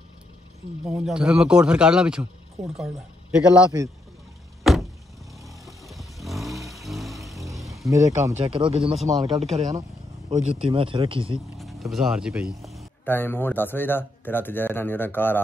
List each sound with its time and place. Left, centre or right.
0.8 s speech: centre
4.7 s vehicle: centre
7.9 s speech: centre
8.4 s speech: right
11.5 s speech: centre